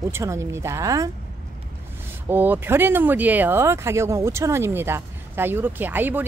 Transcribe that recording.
5,000원입니다. 오, 별의 눈물이에요. 가격은 5,000원입니다. 자, 요렇게 아이보리.